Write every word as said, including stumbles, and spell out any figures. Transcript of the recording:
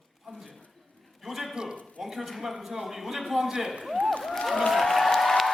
황제 요제프 원캐로 정말 고생한 우리 요제프 황제.